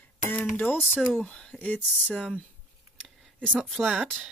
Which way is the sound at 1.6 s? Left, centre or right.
Left.